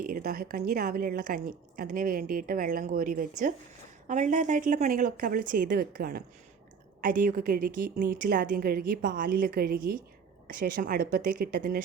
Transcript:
ഇരുദാഹക്കഞ്ഞി, രാവിലെയുള്ള കഞ്ഞി, അതിന് വേണ്ടിയിട്ട് വെള്ളം കോരി വെച്ച് അവളുടേതായിട്ടുള്ള പണികളൊക്കെ അവൾ ചെയ്ത് വെക്കുകയാണ്. അരിയൊക്കെ കഴുകി, നീറ്റിലാദ്യം കഴുകി, പാലിൽ കഴുകി, ശേഷം അടുപ്പത്തേക്ക് ഇട്ടതിന്.